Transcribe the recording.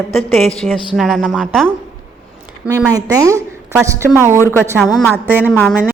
చెప్తే టేస్ట్ చేస్తున్నాడు అన్నమాట. మేమైతే ఫస్ట్ మా ఊరికి వచ్చాము. మా అత్తయ్యని మామయ్యని.